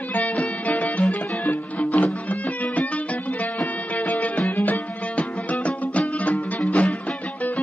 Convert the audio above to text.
(no speech)